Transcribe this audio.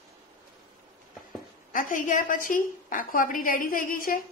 આ થઈ ગયા પછી પાંખો આપણી રેડી થઈ ગઈ છે.